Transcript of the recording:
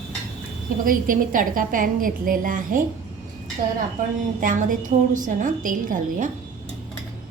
हे बघा, इथे मी तडका पॅन घेतलेला आहे. तर आपण त्यामध्ये थोडंसं ना तेल घालूया.